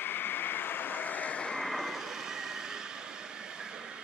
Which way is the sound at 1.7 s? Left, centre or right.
Centre.